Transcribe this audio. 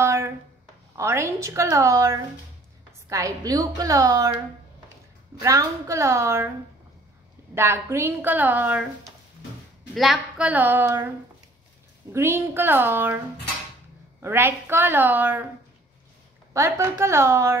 Orange color, sky blue color, brown color, dark green color, black color, green color, red color, purple color.